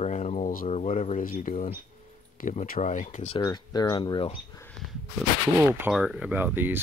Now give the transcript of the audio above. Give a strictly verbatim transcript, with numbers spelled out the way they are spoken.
Animals or whatever it is you're doing. Give them a try, because they're they're unreal. But the cool part about these